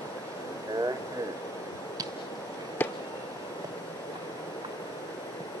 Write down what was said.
(no speech)